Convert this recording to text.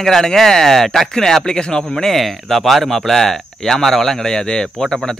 டக்குன்னு application open பண்ணி, இதா பாரு மாப்பிள்ள, ஏமாறவெல்லாம் கிடையாது, போட்ட பணத்துக்கு.